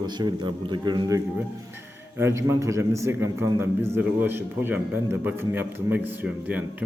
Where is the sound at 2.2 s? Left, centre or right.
Centre.